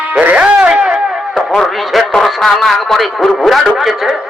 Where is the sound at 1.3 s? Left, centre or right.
Centre.